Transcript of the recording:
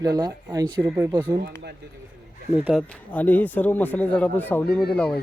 आपल्याला 80 रुपयेपासून मिळतात आणि ही सर्व मसाले झाडं आपण सावलीमध्ये लावायची.